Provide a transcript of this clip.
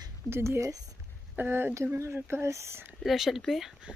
De DS. Demain je passe l'HLP.